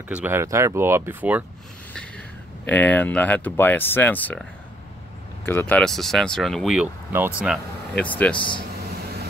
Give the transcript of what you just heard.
Because we had a tire blow up before, and I had to buy a sensor because I thought it's a sensor on the wheel. No, it's not. It's this.